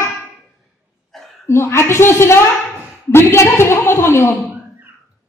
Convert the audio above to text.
ዓዲ ሽወ ስለዋ ብሚድያታት ሪኢኹሞ ትኾኑ ኢኹም።